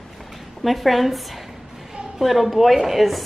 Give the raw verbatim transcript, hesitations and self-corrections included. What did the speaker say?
My friend's little boy is